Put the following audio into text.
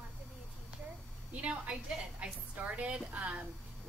Want to be a teacher? You know, I did. I started.